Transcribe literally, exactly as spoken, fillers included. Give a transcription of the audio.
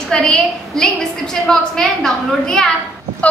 करिए, link description box में, download the app.